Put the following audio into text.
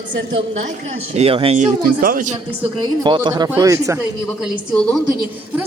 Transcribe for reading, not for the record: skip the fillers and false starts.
Концертом найкраще. Євгеній Літвінкович артист України, володар фотографується. першої премії вокалістів у Лондоні.